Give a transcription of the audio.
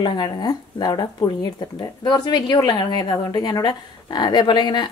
ഉരുളൻകിഴങ്ങ് ഇതവിടെ പുഴുങ്ങിയെടുത്തിട്ടുണ്ട്. ഇത് കുറച്ച് വലിയ ഉരുളൻകിഴങ്ങായിരുന്നു, അതുകൊണ്ട് ഞാനിവിടെ അതേപോലെ ഇങ്ങനെ